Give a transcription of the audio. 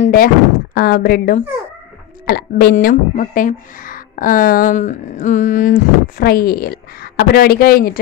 എന്റെ ബ്രെഡും അല്ല ബെന്നും മുട്ടയും ഫ്രൈ ചെയ്യൽ ആ പരിപാടി കഴിഞ്ഞിട്ട്.